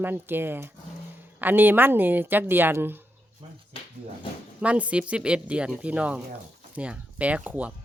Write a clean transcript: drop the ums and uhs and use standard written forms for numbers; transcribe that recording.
มันแก่ อันนี้มันนี่จักเดือน มัน 10 เดือน มัน 10 11 เดือนพี่น้อง เนี่ย แปะขวบ